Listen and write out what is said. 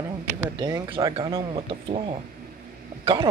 I don't give a dang because I got him with the flaw. I got him.